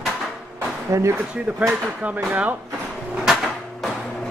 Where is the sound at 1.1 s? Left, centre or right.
Right.